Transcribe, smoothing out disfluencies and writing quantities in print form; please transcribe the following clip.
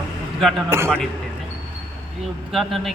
ಉದ್ಘಾಟನೆ ಮಾಡಿರ್ತೇವೆ. ಈ ಉದ್ಘಾಟನೆ.